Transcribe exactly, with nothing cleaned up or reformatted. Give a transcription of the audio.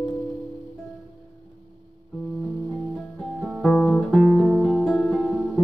(no speech)